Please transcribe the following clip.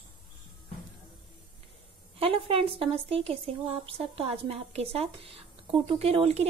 Hello friends, नमस्ते। कैसे हो आप सब? तो आज मैं आपके साथ कूटू के रोल की